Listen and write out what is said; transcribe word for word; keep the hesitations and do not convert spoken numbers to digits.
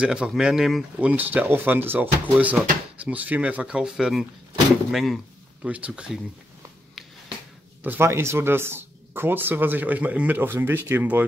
Sie einfach mehr nehmen und der Aufwand ist auch größer. Es muss viel mehr verkauft werden, um Mengen durchzukriegen. Das war eigentlich so das Kurze, was ich euch mal eben mit auf den Weg geben wollte.